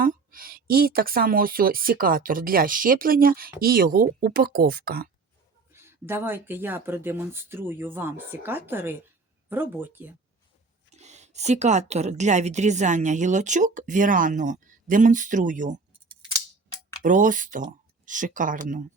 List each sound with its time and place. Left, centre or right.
0.0 s speech: right
5.7 s speech: centre
10.9 s speech: right
17.0 s speech: right